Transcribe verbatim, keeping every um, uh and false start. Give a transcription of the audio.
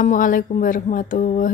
Assalamualaikum warahmatullahi.